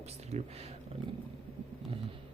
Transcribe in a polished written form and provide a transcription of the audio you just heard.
Обстрілів.